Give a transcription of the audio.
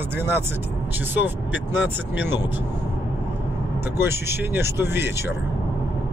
12 часов 15 минут. Такое ощущение, что вечер.